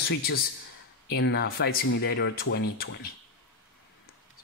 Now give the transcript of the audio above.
Switches in Flight Simulator 2020.